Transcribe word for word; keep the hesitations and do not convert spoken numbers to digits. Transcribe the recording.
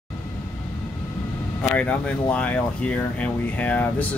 All right, I'm in Lisle here, and we have, this is